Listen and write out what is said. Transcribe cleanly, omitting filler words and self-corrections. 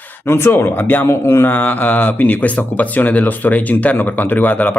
Non solo, abbiamo quindi questa occupazione dello storage interno per quanto riguarda la